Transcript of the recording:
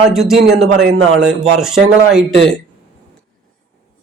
താജുദ്ദീൻ എന്ന് പറയുന്ന ആള് വർഷങ്ങളായിട്ട്.